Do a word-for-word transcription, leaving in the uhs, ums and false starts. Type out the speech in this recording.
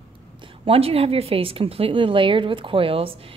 Once you have your face completely layered with coils,